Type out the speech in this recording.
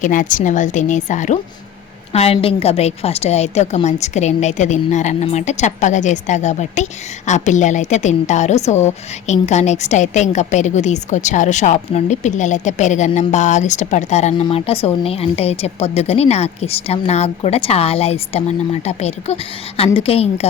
నచ్చిన వాళ్ళు తినేసారు. అండ్ ఇంకా బ్రేక్ఫాస్ట్ అయితే ఒక మంచికి రెండు అయితే తిన్నారన్నమాట. చప్పగా చేస్తా కాబట్టి ఆ పిల్లలు అయితే తింటారు. సో ఇంకా నెక్స్ట్ అయితే ఇంకా పెరుగు తీసుకొచ్చారు షాప్ నుండి. పిల్లలైతే పెరుగన్నం బాగా ఇష్టపడతారన్నమాట. సో అంటే చెప్పొద్దు కానీ నాకు ఇష్టం, నాకు కూడా చాలా ఇష్టం అన్నమాట పెరుగు. అందుకే ఇంకా.